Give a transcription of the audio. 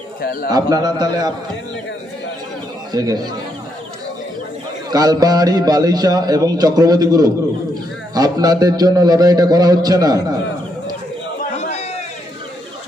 আপনারা তাহলে ঠিক আছে, কালপাহাড়ি, বালিশা এবং চক্রবর্তী গ্রুপ, আপনাদের জন্য লটারিটা করা হচ্ছে না।